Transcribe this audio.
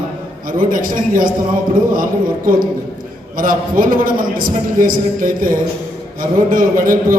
ఆ road extension చేస్తున్నాం, ఇప్పుడు ఆల్రెడీ వర్క్ అవుతుంది. మరి ఆ పోల్లు కూడా మనం డిస్మెంటిల్ చేసినట్లయితే ఆ రోడ్డు వెడల్పుగా.